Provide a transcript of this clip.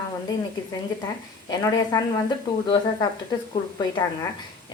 நான் வந்து இன்றைக்கி செஞ்சுட்டேன். என்னுடைய சன் வந்து 2 தோசை சாப்பிட்டுட்டு ஸ்கூலுக்கு போயிட்டாங்க.